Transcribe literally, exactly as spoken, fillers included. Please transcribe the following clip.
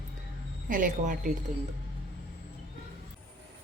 ഇലയൊക്കെ വാട്ടിയെടുത്തിട്ടുണ്ട്.